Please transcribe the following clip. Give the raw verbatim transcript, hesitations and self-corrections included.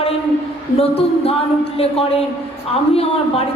করেন, নতুন ধান উঠলে করেন। আমি আমার বাড়ি।